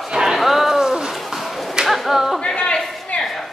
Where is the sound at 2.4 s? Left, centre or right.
Left.